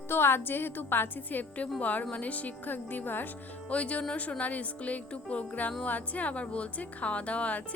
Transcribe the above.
তো আজ যেহেতু 5ই সেপ্টেম্বর মানে শিক্ষক দিবস, ওই জন্য সোনার স্কুলে একটু প্রোগ্রামও আছে, আবার বলছে খাওয়া দাওয়া আছে।